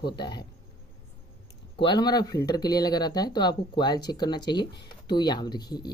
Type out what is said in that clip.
होता है। कॉइल हमारा फिल्टर के लिए लगा रहता है, तो आपको कॉइल चेक करना चाहिए। तो यहाँ देखिए।